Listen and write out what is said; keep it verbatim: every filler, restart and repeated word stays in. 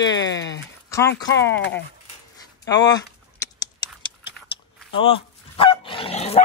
Come come. Ava. Ava.